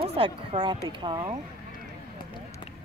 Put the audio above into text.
That's a crappy call.